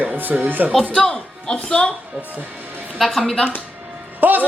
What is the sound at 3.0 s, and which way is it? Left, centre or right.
Speech, centre.